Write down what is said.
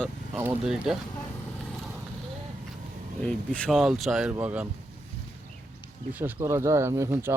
আমাদের এটা এই বিশাল চায়ের বাগান, বিশ্বাস করা যায়? আমি এখন চা।